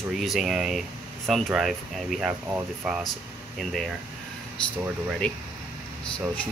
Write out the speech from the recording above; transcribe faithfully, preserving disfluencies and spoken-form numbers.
We're using a thumb drive and we have all the files in there stored already. So choose